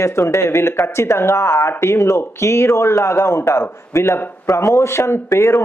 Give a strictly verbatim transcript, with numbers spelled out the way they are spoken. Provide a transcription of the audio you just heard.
చేస్తుంటే వీళ్ళు ఖచ్చితంగా ఆ టీంలో కీ రోల్ లాగా ఉంటారు. వీళ్ళ ప్రమోషన్ పేరు.